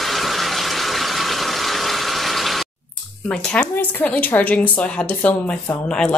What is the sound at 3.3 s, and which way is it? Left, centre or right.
Speech, centre.